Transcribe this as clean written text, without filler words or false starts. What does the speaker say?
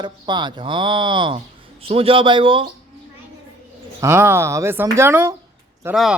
5. હા, શું જવાબ આવ્યો? હા, હવે સમજાણું? સરસ.